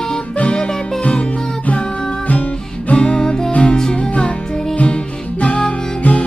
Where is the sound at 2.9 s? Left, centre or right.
Left.